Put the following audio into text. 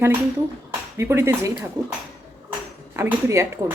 এখানে কিন্তু বিপরীতে যেই থাকুক আমি কিন্তু রিয়্যাক্ট করব।